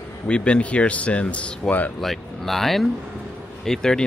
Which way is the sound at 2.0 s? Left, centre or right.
Centre.